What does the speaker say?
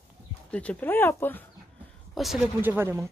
Duce pe la apă. O să le pun ceva de mâncare.